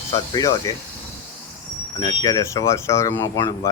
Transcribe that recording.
વરસાદ પડ્યો છે અને અત્યારે સવાર સવારમાં પણ.